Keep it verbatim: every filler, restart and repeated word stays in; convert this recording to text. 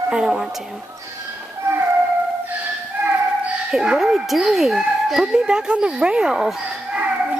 I don't want to. Hey, what are we doing? Put me back on the rail.